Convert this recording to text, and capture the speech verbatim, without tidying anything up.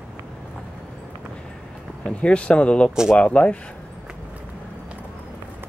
And here's some of the local wildlife.